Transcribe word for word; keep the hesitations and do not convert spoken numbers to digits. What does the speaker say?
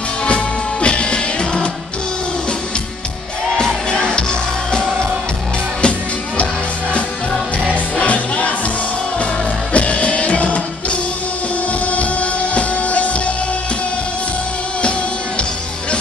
Pero tú. Una vez más. Pero tú.